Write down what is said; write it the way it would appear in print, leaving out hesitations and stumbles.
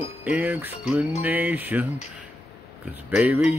explanation, 'cause baby,